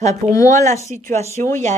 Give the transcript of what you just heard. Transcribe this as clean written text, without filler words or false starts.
Enfin, pour moi, la situation, il y a